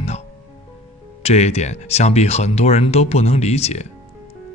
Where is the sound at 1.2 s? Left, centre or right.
Left.